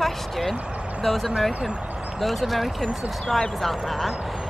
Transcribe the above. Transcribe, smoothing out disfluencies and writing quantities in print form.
Question, those American subscribers out there.